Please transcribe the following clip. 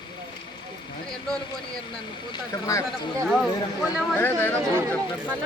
ఎన్ని రోజులు పోనీయరు నన్ను, పోతా.